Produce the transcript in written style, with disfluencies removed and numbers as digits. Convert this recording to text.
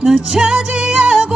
널 차지하고.